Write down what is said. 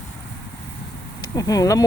อื้อหือละมุ